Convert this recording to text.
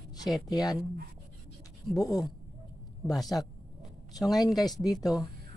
7 yan. Buo. Basak. So ngayon guys dito,